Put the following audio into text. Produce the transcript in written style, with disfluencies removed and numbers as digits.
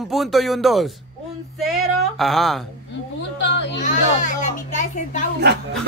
Un punto y un 2. Un 0. Ajá. Un punto y un 2. La mitad de centavo.